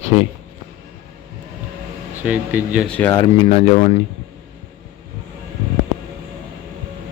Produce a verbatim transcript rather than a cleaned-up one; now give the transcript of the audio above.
છે. શહીદ થઈ ગયા છે આર્મીના જવાની.